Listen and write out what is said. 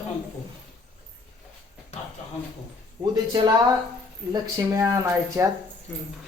हाणतो आता हाणतो. उद्याच्याला लक्ष्मी आणायच्यात.